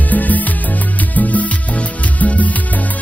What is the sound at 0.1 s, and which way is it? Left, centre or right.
Music, left.